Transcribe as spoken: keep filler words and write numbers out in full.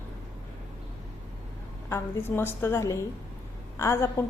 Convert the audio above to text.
अगदीच मस्त झाले ही. आज आपण.